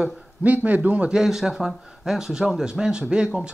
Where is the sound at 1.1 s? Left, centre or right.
Centre.